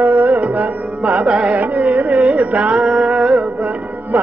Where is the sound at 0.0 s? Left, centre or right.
Right.